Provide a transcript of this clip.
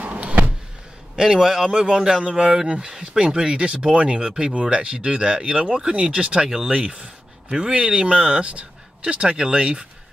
Anyway, I'll move on down the road, and it's been pretty disappointing that people would actually do that. You know, why couldn't you just take a leaf? If you really must, just take a leaf.